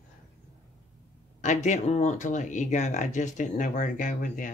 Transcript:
I didn't want to let you go. I just didn't know where to go with this.